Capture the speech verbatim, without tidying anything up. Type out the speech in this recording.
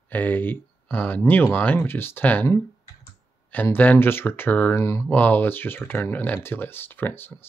a, a new line, which is ten, and then just return, well, let's just return an empty list, for instance.